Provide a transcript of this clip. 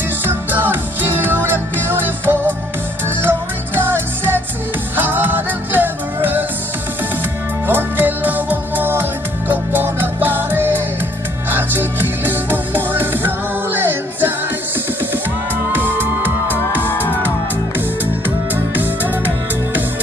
She's so good, cute and beautiful, Loretta is sexy, hot and glamorous. Kon ke lobo moi kobo napare, aji khelibo moi rolling dice.